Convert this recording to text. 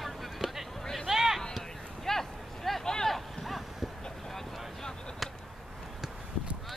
Yes!